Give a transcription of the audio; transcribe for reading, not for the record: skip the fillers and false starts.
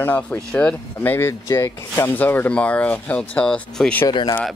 Don't know if we should. Maybe Jake comes over tomorrow. He'll tell us if we should or not.